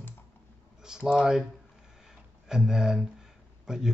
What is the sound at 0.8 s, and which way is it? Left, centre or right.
Speech, centre.